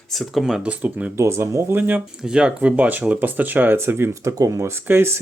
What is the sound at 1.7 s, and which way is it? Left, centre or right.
Speech, right.